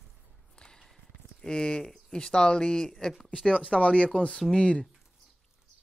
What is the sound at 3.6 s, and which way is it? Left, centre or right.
Speech, left.